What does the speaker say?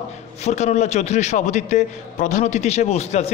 ফুরকানুল্লাহ চৌধুরীর সভাপতিত্বে প্রধান অতিথি হিসেবে উপস্থিত।